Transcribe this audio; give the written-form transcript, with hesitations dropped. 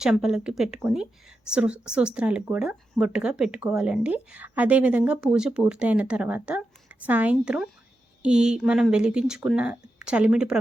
చెంపలకి పెట్టుకొని సూత్రాలకు కూడా బొట్టుగా పెట్టుకోవాలండి. అదేవిధంగా పూజ పూర్తయిన తర్వాత సాయంత్రం ఈ మనం వెలిగించుకున్న చలిమిడి.